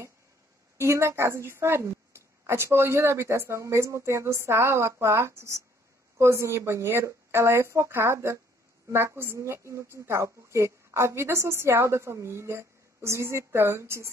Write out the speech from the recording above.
E na casa de farinha. A tipologia da habitação, mesmo tendo sala, quartos, cozinha e banheiro, ela é focada na cozinha e no quintal, porque a vida social da família, os visitantes.